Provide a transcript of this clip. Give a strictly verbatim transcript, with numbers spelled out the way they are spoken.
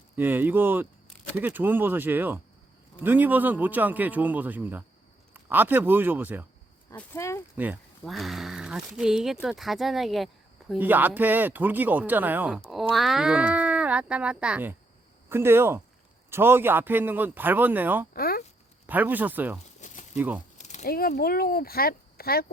예, 이거 되게 좋은 버섯이에요. 능이버섯 못지않게 좋은 버섯입니다. 앞에 보여줘 보세요. 앞에? 네. 와, 어떻게 이게 또 다전하게 보이네. 이게 앞에 돌기가 없잖아요. 와, 맞다, 맞다. 예. 근데요, 저기 앞에 있는 건 밟았네요. 응? 밟으셨어요. 이거. 이거 모르고 밟, 밟고.